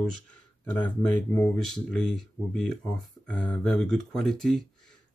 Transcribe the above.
That I've made more recently will be of very good quality.